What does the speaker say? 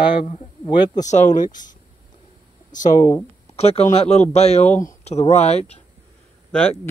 With the Solix. So click on that little bell to the right. That